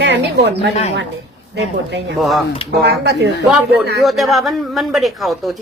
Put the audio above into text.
แม่มีบ่นมาดิวันนี้ได้บ่นได้หยัง บ่ เพราะว่ามันบ่ถือ บ่บ่นอยู่แต่ว่ามันบ่ได้เข้าตัว